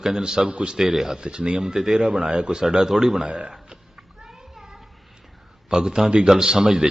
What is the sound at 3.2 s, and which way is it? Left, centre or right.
Speech, right.